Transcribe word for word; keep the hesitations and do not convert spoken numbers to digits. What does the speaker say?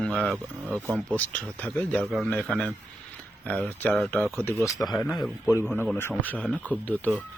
Compost থাকে, যার কারণে এখানে চারাটা ক্ষতিগ্রস্ত হয় না এবং পরিবহনে কোনো সমস্যা হয় না, খুব দ্রুত।